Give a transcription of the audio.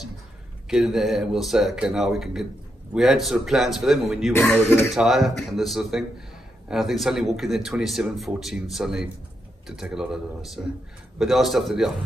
Get in there and we'll say, okay, now we can get. We had sort of plans for them and we knew when they were going to tire and this sort of thing. And I think suddenly walking there 27-14 suddenly did take a lot out of us. So. But there are stuff that, yeah.